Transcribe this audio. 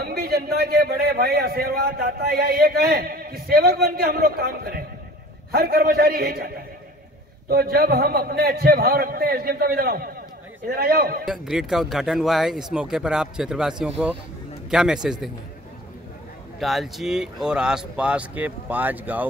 हम भी जनता के बड़े भाई, आशीर्वाद दाता या ये कहें कि सेवक बन के हम लोग काम करें, हर कर्मचारी यही चाहता है। तो जब हम अपने अच्छे भाव रखते हैं, एसडीएम साहब इधर आओ, इधर आ जाओ। ग्रिड का उद्घाटन हुआ है, इस मौके पर आप क्षेत्रवासियों को क्या मैसेज देंगे? टालची और आसपास के 5 गांव।